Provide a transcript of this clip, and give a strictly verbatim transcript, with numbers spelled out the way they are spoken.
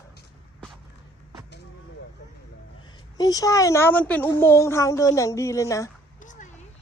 ไม่ใช่นะ มันเป็นอุโมงค์ทางเดินอย่างดีเลยนะ